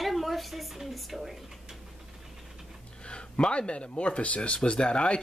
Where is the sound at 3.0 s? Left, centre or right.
Left.